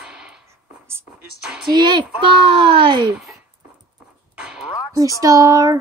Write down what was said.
Is GTA 5! Star.